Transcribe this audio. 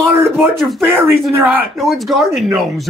Slaughtered a bunch of fairies and they're out. No, it's garden gnomes.